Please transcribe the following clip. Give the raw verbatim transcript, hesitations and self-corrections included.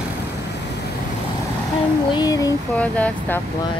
I'm waiting for the stoplight.